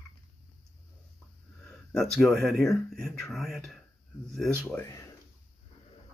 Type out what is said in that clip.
Let's go ahead here and try it this way.